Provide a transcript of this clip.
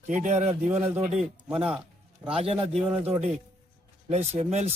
కేటీఆర్ గారి దీవెనలతోటి, మన Rajanna దీవెనలతోటి, plus MLC.